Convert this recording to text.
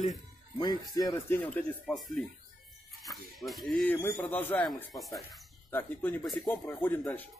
Мы их все растения вот эти спасли. И мы продолжаем их спасать. Так, никто не босиком, проходим дальше.